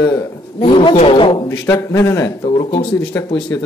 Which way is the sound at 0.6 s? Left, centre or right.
Left.